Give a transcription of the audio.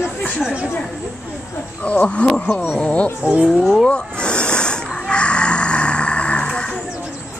Oh.